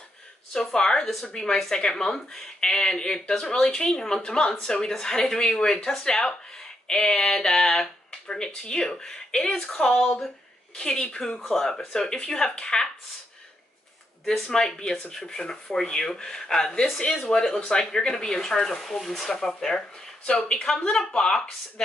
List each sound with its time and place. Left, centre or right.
0.7 s speech: centre
14.2 s speech: centre